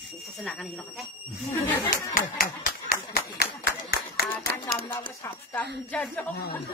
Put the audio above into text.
Kusa nagan hino kate. Agan namnama saptam jajok.